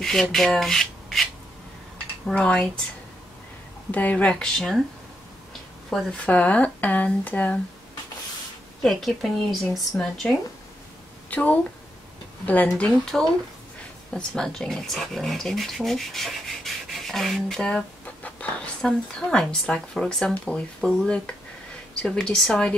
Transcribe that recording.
Get the right direction for the fur, and yeah, keep on using smudging tool, blending tool, not smudging, it's a blending tool. And sometimes, like for example, if we look, so we decided.